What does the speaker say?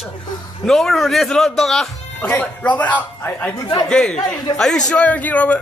Nobody from DSLR talk ah. Okay, Robert out. I think Okay. Are you sure you kick Robert?